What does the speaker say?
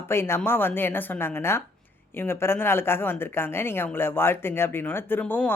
அப்போ இந்த அம்மா வந்து என்ன சொன்னாங்கன்னா, இவங்க பிறந்த நாளுக்காக வந்திருக்காங்க, நீங்கள் அவங்கள வாழ்த்துங்க அப்படின்னோடனே திரும்பவும்.